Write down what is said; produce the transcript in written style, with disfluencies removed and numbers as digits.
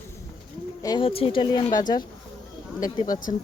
এই হচ্ছে ইটালিয়ান বাজার, দেখতে পাচ্ছেন।